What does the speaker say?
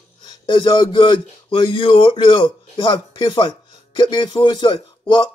It's all good when you are little. You have peace fun. Keep me full sun. What?